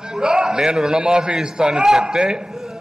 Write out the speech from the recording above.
నేను రుణమాఫీ ఇస్తానని చెప్తే.